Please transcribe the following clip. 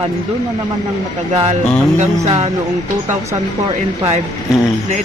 Doon na naman ng matagal hanggang sa noong 2004 and 5 na.